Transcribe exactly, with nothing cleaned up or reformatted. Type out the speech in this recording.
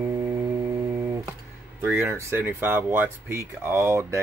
three hundred seventy-five watts peak all day.